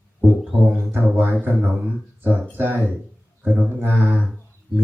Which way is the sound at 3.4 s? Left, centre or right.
Right.